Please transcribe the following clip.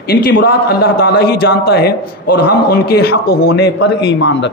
इनकी मुराद अल्लाह ताला ही जानता है और हम उनके हक होने पर ईमान रखते।